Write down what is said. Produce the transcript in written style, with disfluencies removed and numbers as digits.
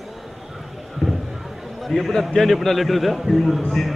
இது எப்படின்னா தேன் எப்படின்னா லிட்டர் இது?